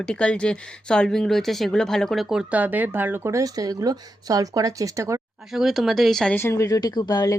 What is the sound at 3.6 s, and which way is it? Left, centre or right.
Speech, right.